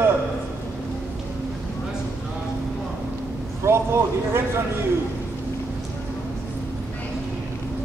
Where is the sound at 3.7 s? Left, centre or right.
Right.